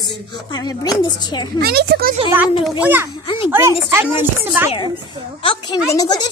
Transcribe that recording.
I'm gonna bring this chair. I need to go to the bathroom. Oh, yeah. I'm gonna bring this chair. I'm in the bathroom still. Okay, I'm gonna go to